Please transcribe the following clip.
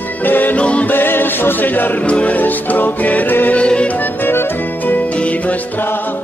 En un beso sellar nuestro querer y nuestra.